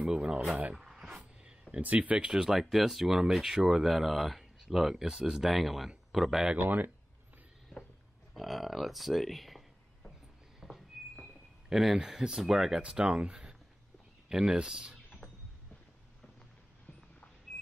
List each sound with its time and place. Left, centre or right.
0.0 s speech: centre
0.7 s a sound: centre
1.8 s speech: right; by 6.5 s centre
6.6 s speech: right
8.4 s speech: centre
10.6 s a sound: centre
11.7 s speech: centre